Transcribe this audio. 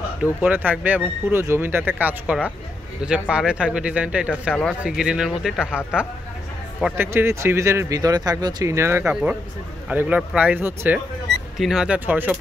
এটা উপরে থাকবে এবং পুরো জমিটাতে কাজ করা। এটা যে পাড়ে থাকবে ডিজাইনটা, এটা সালোয়ার সি গ্রিনের মধ্যে, এটা হাতা। প্রত্যেকটিরই থ্রি পিসের ভিতরে থাকবে হচ্ছে ইনারের কাপড়। আর এগুলোর প্রাইস হচ্ছে 3600।